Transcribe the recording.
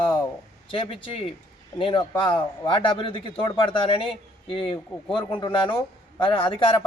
చేపించి నేను వార్డు అభివృద్ధికి తోడ్పడతానని కోరుకుంటున్నాను. అధికార.